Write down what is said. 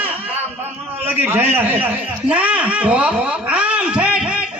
આમ બામણો લગી ઢળ્યા. ના. તો? આમ ઠેઠ.